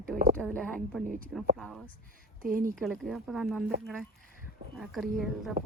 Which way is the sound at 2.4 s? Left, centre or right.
Right.